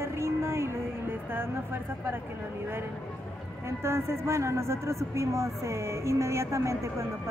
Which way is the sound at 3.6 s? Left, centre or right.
Right.